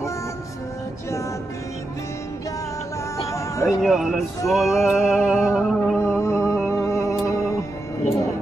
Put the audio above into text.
Hayya 'alas shalah.